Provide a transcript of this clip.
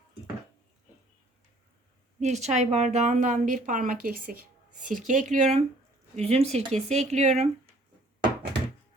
Bir çay bardağından bir parmak eksik sirke ekliyorum. Üzüm sirkesi ekliyorum.